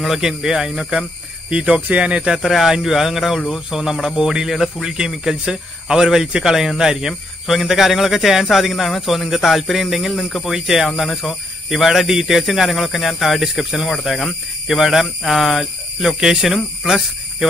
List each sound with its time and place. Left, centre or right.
0.0 s speech: centre
1.5 s speech: right
2.4 s speech: centre
3.3 s speech: centre
3.7 s speech: centre
10.5 s speech: centre